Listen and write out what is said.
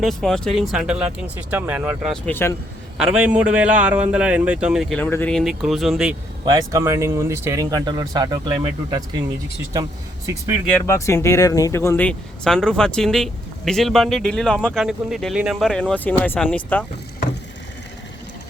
Power steering, central locking system, manual transmission. 63,689 kilometer తిరిగింది. Cruise ఉంది, voice commanding ఉంది, steering controllers, auto climate, touch screen music system, 6 speed gear box, interior నీట్గా ఉంది. Sun roof వచ్చింది. Diesel బండి ఢిల్లీలో అమ్మకానికి ఉంది. ఢిల్లీ number, NOC, invoice అన్ని ఇస్తా.